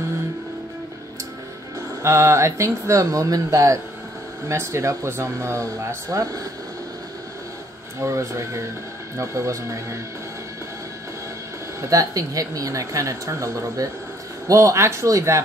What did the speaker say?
I think the moment that messed it up was on the last lap. Or it was right here. Nope, it wasn't right here. But that thing hit me and I kind of turned a little bit. Well, actually, that